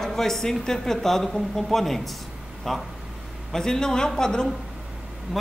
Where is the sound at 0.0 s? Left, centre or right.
Centre.